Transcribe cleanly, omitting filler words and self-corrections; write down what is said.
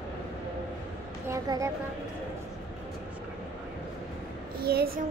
E agora vamos. E esse é um